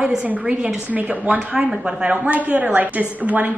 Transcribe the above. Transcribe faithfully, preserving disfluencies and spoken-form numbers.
This ingredient just to make it one time, like what if I don't like it, or like this one